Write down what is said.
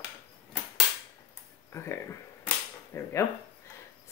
Okay, there we go.